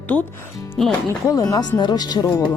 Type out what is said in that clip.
Тут, ну, ніколи нас не розчаровувала.